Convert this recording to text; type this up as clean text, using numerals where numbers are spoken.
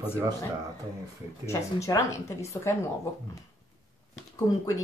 Po' devastato, in effetti. Cioè, sinceramente, visto che è nuovo. Comunque.